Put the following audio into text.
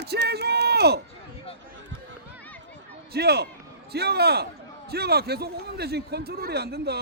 같이 해줘. 지혁아 계속 오는데 지금 컨트롤이 안 된다.